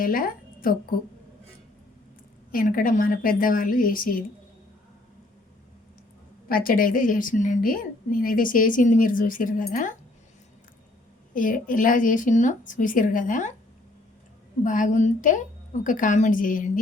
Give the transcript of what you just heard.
తొక్కు వెనకట మన పెద్దవాళ్ళు చేసేది పచ్చడి అయితే చేసిండండి. నేనైతే చేసింది మీరు చూసిర్రు కదా, ఎలా చేసినో చూసిర్రు కదా. బాగుంటే ఒక కామెంట్ చేయండి.